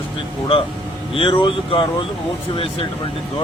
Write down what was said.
కూడా ఏ రోజుకు ఆ రోజు మూసివేసేటువంటి.